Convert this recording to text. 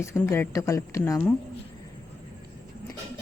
తీసుకుని గరిటతో కలుపుతున్నాము.